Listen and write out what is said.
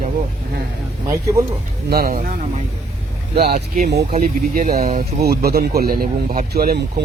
মাইকে বলবো? না না না। আজকে মৌখালী ব্রিজের শুভ উদ্বোধন করলেন এবং ভার্চুয়ালে মুখ্যমন্ত্রী।